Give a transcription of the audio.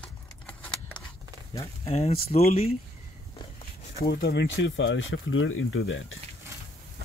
Yeah, and slowly pour the windshield washer fluid into that.